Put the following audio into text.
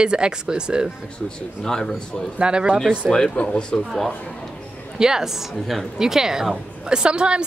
Is exclusive. Exclusive. Not everyone's slate. Not everyone. Can you slate but also flop? Yes. You can. You can. How? Sometimes.